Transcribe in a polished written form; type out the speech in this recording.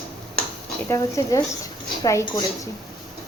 এটা হচ্ছে just fry করেছি।